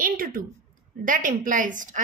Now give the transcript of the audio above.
Into 2. That implies.